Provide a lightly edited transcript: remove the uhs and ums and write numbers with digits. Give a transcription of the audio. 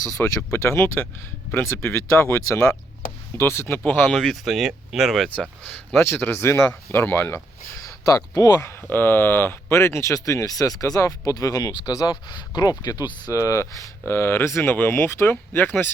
Сосочок потягнути, в принципі, відтягується на досить непогану відстань і не рветься. Значить, резина нормальна. Так, по передній частині все сказав, по двигуну сказав. Коробки тут з резиновою муфтою, як на